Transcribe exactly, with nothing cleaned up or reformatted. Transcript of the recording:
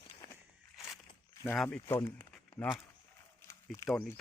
นะครับ อีกต้นเนาะ อีกต้นอีก